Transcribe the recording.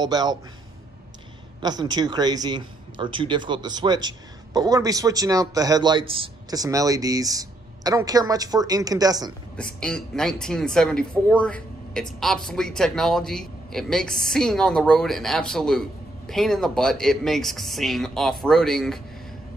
Belt. Nothing too crazy or too difficult to switch, but we're going to be switching out the headlights to some LEDs. I don't care much for incandescent. This ain't 1974. It's obsolete technology. It makes seeing on the road an absolute pain in the butt. It makes seeing off-roading